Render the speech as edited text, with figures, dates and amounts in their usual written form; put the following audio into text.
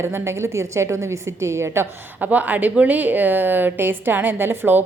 വരുന്നുണ്ടെങ്കിൽ തീർച്ചയായിട്ടും ഒന്ന് വിസിറ്റ് ചെയ്യുക കേട്ടോ. അപ്പോൾ അടിപൊളി ടേസ്റ്റാണ്. എന്തായാലും ഫ്ലോപ്പ്.